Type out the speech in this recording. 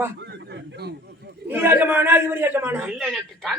நீ எஜமானா இவர் எஜமானா? இல்ல, எனக்கு.